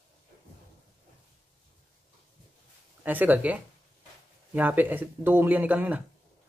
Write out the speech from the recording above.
ऐसे करके यहाँ पे ऐसे दो उंगलियां निकालनी ना।